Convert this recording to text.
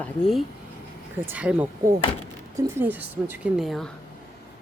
많이 잘 먹고 튼튼해졌으면 좋겠네요.